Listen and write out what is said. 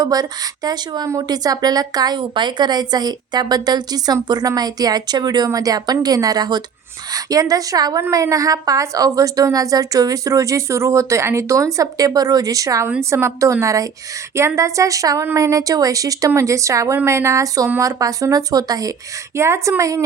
बरोबर त्या शिवामुठीचा आपल्याला काय उपाय करायचा आहे त्याबद्दलची संपूर्ण माहिती आजच्या व्हिडिओमध्ये आपण घेणार आहोत. यंदा श्रावण महिना हा 5 ऑगस्ट 2024 रोजी सुरू होतोय आणि 2 सप्टेंबर रोजी श्रावण समाप्त होणार आहे. यंदाच्या श्रावण महिन्याचे वैशिष्ट्य म्हणजे श्रावण महिना हा सोमवारपासूनच होत आहे. याच महिन्यात.